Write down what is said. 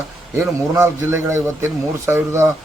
ಏನು 3-4 ಜಿಲ್ಲೆಗಳ ಇವತ್ತೇನು 3000.